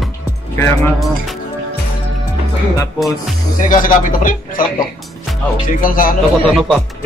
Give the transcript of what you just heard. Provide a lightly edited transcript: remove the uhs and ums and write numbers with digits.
Kaya nga, oh. Tapos, Sinigang sa gabi to, pre. Sarap to. Oo. Sinigang sa ano? Tapos ano pa?